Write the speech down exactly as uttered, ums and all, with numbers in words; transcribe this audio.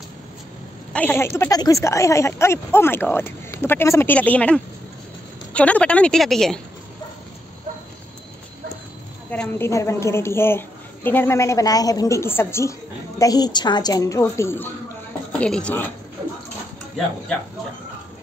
आय हाय हाय, दुपट्टा देखो इसका, आय हाय हाय, ओ my God, दुपट्टे में सब मिट्टी लग गई है मैडम। सोना दुपट्टा में मिट्टी लग गई है। गरम डिनर बन के रेडी है। डिनर में मैंने बनाया है भिंडी की सब्जी, दही, छाछ एंड रोटी। ये लीजिए।